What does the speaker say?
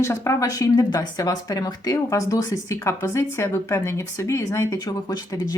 Інша справа, що їм не вдасться вас перемогти. У вас досить стійка позиція, ви впевнені в собі і знаєте, чого ви хочете від життя.